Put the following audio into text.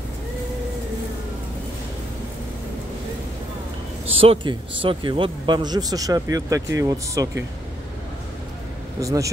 Соки, соки. Вот бомжи в США пьют такие вот соки. Значит,